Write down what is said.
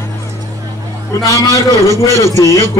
Ku na maar ke röt wël röt thii ye.